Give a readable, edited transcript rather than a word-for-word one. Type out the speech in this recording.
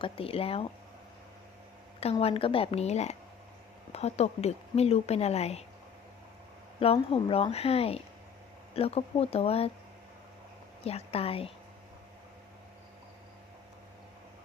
กติแล้ว กลางวันก็แบบนี้แหละ พอตกดึกไม่รู้เป็นอะไร ร้องห่มร้องไห้ แล้วก็พูดแต่ว่า อยากตาย